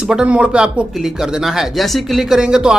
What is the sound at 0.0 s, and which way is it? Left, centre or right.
Speech, right.